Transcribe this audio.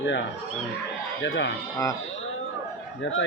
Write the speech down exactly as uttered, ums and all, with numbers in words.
జత. జత.